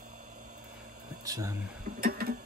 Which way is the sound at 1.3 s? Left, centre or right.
Centre.